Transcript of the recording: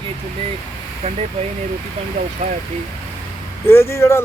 چلھے کنڈے پئے نیں، روٹی پانی دا اوکھا ہے ایتھے۔ ایہہ جی جیہڑا۔